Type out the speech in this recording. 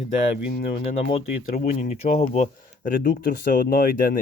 Де він не намотує траву, ні нічого, бо редуктор все одно йде.